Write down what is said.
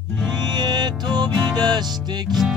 家飛び出してき。